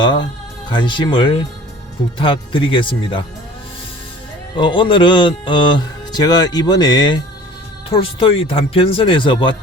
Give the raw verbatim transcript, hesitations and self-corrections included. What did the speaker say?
관심을 부탁드리겠습니다. 어, 오늘은 어, 제가 이번에 톨스토이 단편선에서 봤.